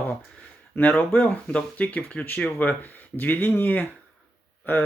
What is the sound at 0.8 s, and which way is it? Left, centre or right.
Speech, left.